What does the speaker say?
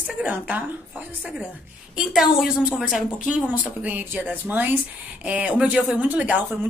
Instagram, tá? Faça o Instagram. Então, hoje nós vamos conversar um pouquinho, vou mostrar o que eu ganhei do Dia das Mães. O meu dia foi muito legal, foi muito